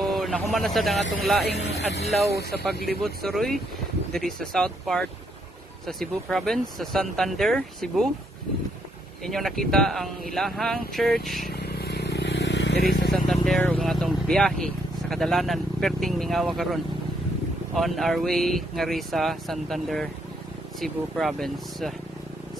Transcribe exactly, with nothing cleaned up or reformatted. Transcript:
Nahuman na sad ang atong laing adlaw sa paglibot suroy diri sa South Park sa Cebu Province, sa Santander, Cebu. Inyong nakita ang ilahang church diri sa Santander ug ang atong biyahe sa kadalanan perting mingawa karon on our way ngari sa Santander, Cebu Province.